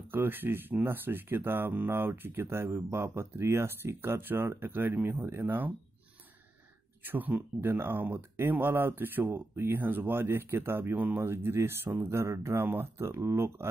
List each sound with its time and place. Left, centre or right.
0.1 s speech: right
7.0 s speech: right